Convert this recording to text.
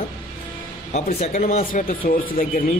అప్పుడు second MOSFET source దగ్గర నుంచి.